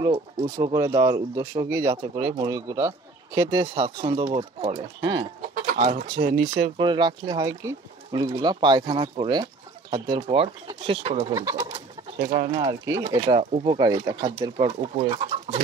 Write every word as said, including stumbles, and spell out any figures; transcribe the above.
উঁচু করে দেওয়ার উদ্দেশ্য কি, যাতে করে মুরগিগুলো খেতে স্বাচ্ছন্দ্য বোধ করে। হ্যাঁ, আর হচ্ছে নিচের করে রাখলে হয় কি, মুরগিগুলো পায়খানা করে খাদ্যের পট শেষ করে ফেলতো, সে কারণে আর কি এটা উপকারিতা, খাদ্যের পট উপরে।